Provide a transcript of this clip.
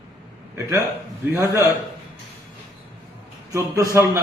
এটা 2014 সাল।